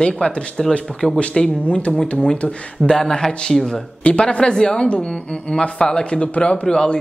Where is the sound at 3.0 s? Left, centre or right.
Centre.